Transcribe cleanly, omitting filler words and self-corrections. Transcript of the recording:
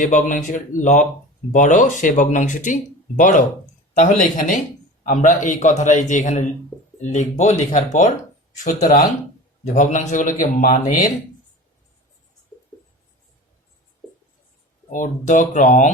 ভগ্নাংশের লব বড় সে ভগ্নাংশটি বড়। তাহলে এখানে আমরা এই কথাটা এই যে এখানে লিখব, লেখার পর সুতরাং যে ভগ্নাংশগুলোকে মানের ঊর্ধ্বক্রম।